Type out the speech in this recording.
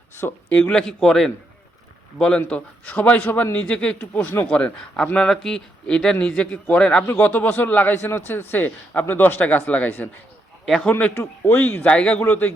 So এগুলা কি করেন বলেন তো? সবাই সবার নিজেকে একটু প্রশ্ন করেন, আপনারা কি এটা নিজেকে করেন? আপনি গত বছর লাগাইছেন হচ্ছে সে আপনি 10টা গাছ লাগাইছেন, এখন একটু ওই জায়গাগুলোতে।